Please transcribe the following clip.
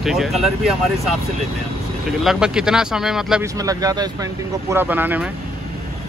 ठीक है। और कलर भी हमारे हिसाब से लेते हैं हम। ठीक है, लगभग कितना समय मतलब इसमें लग जाता है इस पेंटिंग को पूरा बनाने में?